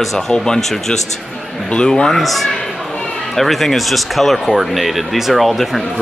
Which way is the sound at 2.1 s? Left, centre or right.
Centre.